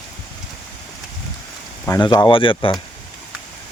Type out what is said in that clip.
पाण्याचा आवाज येता.